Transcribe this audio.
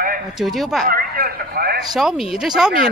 9斤半。小米，这小米。